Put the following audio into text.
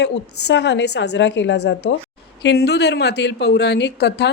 उत्साहाने साजरा केला जातो. हिंदू धर्मातील पौराणिक कथा.